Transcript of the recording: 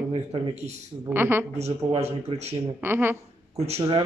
У них там якісь були дуже поважні причини. Кучеренко.